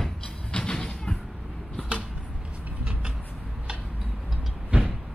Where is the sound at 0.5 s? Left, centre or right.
Left.